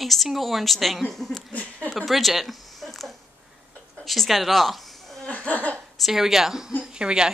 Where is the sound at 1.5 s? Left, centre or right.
Left.